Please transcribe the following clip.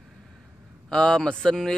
ម៉ាស៊ីនវា។